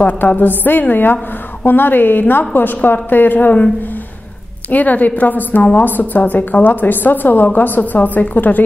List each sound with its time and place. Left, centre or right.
0.0 s a woman's voice: left
4.6 s a woman's voice: left